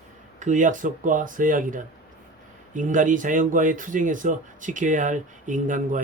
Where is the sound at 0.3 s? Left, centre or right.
Right.